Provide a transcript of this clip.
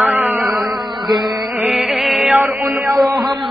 गए और उनको हम।